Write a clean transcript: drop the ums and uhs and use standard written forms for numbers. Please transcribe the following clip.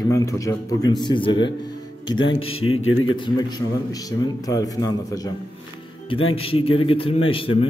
Ercüment Hoca. Bugün sizlere giden kişiyi geri getirmek için olan işlemin tarifini anlatacağım. Giden kişiyi geri getirme işlemi.